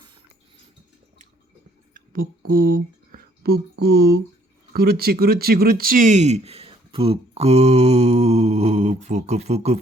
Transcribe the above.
뿌꾸, 뿌꾸. 그렇지, 그렇지, 그렇지. 뿌꾸, 뿌꾸, 뿌꾸.